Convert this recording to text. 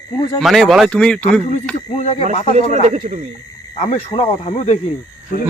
মানে বলাই তুমি তুমি শুনেছি যে কোনো জায়গায় বাতাস হবে না। দেখেছো তুমি? আমি শোনা কথা, আমিও দেখিনি।